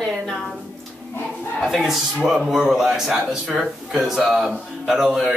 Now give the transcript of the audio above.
And I think it's just a more relaxed atmosphere because not only are